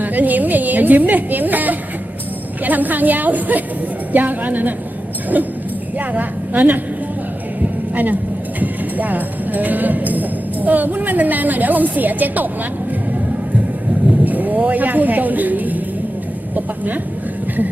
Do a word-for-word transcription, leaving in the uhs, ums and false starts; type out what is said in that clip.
อย่ายิ้มอย่ายิ้ม อย่ายิ้มดิ ยิ้มนะ อย่าทำคางยาวด้วย ยากอันนั้นอ่ะ ยากละ อันน่ะ ไอ้น่ะ ยากละ เออ เออพูดมันแมนๆหน่อยเดี๋ยวลมณ์เสียเจ๊ตกนะ โอ้ย ถ้าพูด ยากแท้ เกาหลีตบปากนะ